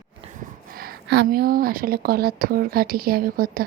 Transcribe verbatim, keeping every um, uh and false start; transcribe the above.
আমিও আসলে কলার থোর ঘাটি কীভাবে করতে।